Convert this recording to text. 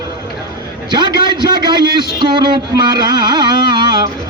জায়গায় জায়গায় স্ক্রুপ মারা।